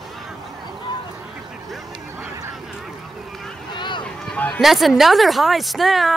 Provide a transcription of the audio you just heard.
And that's another high snap.